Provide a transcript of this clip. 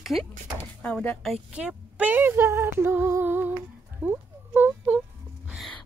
¿Qué? Ahora hay que pegarlo.